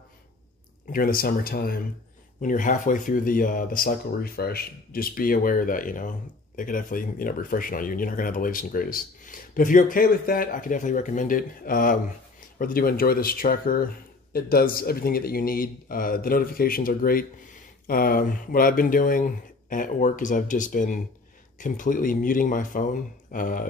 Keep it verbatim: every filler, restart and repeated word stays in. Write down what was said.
During the summertime, when you're halfway through the, uh, the cycle refresh, just be aware that, you know, they could definitely, you know, refresh it on you, and you're not gonna have the latest and greatest. But if you're okay with that, I could definitely recommend it. Um, I really do enjoy this tracker. It does everything that you need. Uh, the notifications are great. Um, what I've been doing at work is I've just been completely muting my phone. Uh,